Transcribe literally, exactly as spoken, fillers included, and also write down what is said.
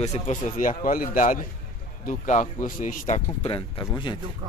Você possa ver a qualidade do carro que você está comprando, tá bom, gente?